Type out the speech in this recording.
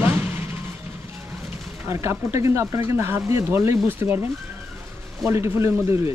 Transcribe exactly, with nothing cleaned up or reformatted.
আর কাপড়টা কিন্তু আপনারা কিন্তু হাত দিয়ে ধরলেই বুঝতে পারবেন কোয়ালিটি ফুলের মধ্যে রয়েছে।